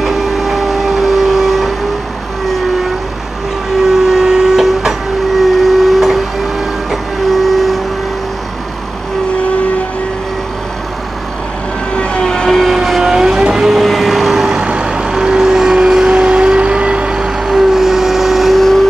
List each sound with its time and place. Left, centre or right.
0.0 s vehicle: centre
3.9 s train: centre
5.4 s steam whistle: centre
6.9 s printer: centre
11.9 s vehicle: left
12.6 s vehicle: centre